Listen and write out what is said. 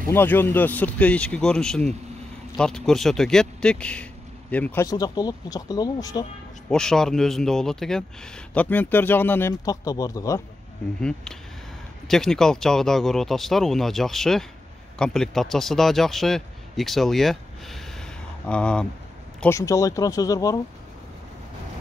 Унаа жөнүндө сырткы, ички көрүнүшүн тартып көрсөтө кеттик. Эми кайсыл жакта болот? Бул жакта эле болобу, Ошто? Ош шаарынын өзүндө болот экен. Документтер жагынан эми так да бардыгы, а? Техникалык жагы да көрүп атасыздар, унаа жакшы, комплектациясы да жакшы, XLE. Кошумчалай турган сөздөр барбы?